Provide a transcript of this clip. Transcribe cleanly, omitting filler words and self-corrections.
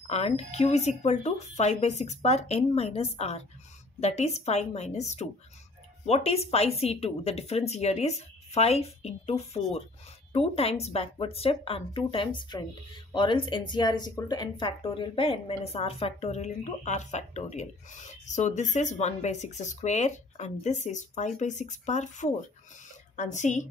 And Q is equal to 5 by 6 power n minus r, that is 5 minus 2. What is 5C2? The difference here is 5 into 4, 2 times backward step and 2 times front, or else NCR is equal to n factorial by n minus r factorial into r factorial. So this is 1 by 6 square and this is 5 by 6 power 4. And see,